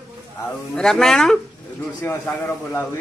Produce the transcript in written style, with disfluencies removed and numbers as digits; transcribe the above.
ଆଉ ରାମାୟଣ? ନୃସିଂହ ସାଗର ବୋଲା ହୁଏ।